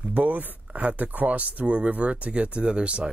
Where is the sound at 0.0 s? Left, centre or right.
Right.